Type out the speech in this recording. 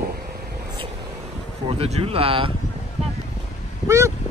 4th of July. Woo!